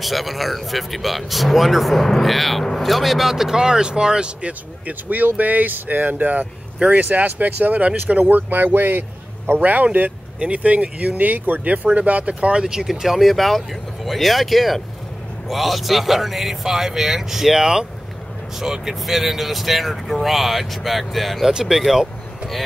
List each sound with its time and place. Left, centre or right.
0.0 s speech: centre
2.9 s speech: centre; by 4.5 s right
4.5 s a man's voice: right; by 21.5 s centre
21.5 s a man's voice: centre